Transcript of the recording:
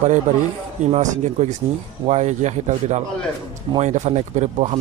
Bare bari image yi ngeen koy gis nii, waaye jeexital bi daal mooy dafa nekk béréb boo xam.